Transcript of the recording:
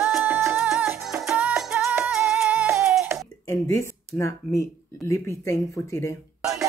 En disi na mi lipi ten fu tide.